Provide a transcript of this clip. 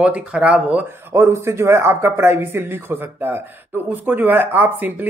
बहुत ही खराब हो और उससे जो है आपका प्राइवेसी लीक हो सकता है। तो उसको जो है आप सिंपली।